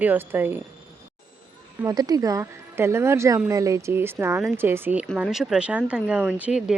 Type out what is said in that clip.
వస్తాయి. మొదటిగా తెల్లవారుజామున లేచి స్నానం చేసి మనసు ప్రశాంతంగా ఉంచి.